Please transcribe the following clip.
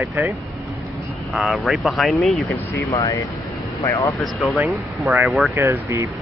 Taipei. Right behind me, you can see my office building where I work as the